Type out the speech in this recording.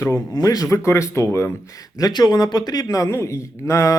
Ми ж використовуємо. Для чого вона потрібна? Ну, на